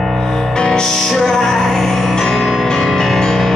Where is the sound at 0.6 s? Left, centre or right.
Centre.